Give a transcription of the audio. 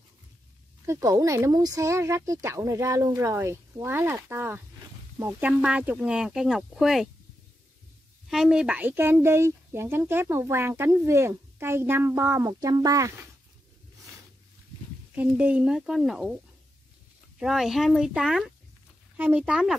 Cái củ này nó muốn xé rách cái chậu này ra luôn rồi, quá là to. 130.000 cây ngọc khuê. 27 Candy, dạng cánh kép màu vàng cánh viền, cây 5 bo 130. Candy mới có nụ. Rồi 28. 28 là